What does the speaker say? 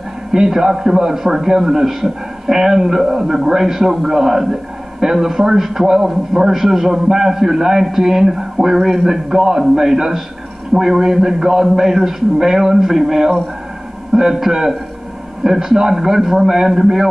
He talked about forgiveness and the grace of God. In the first 12 verses of Matthew 19, we read that God made us. We read that God made us male and female, that it's not good for man to be